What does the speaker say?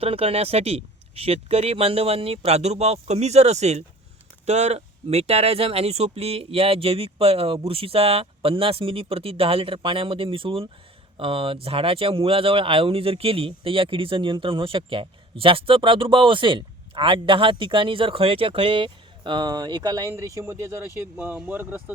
करण्यासाठी शेतकरी बांधवांनी प्रादुर्भाव कमी जर असेल तर मेटारायझम ॲनिसोप्ली या जैविक बुरशीचा 50 मिली प्रति 10 लिटर पाण्यामध्ये मिसळून झाडाच्या मुळाजवळ आळवणी जर केली तर या किडीचं नियंत्रण होणं शक्य आहे. जास्त प्रादुर्भाव असेल, 8-10 ठिकाणी जर खळेच्या खळे एका लाईन रेषेमध्ये जर असे मरग्रस्त.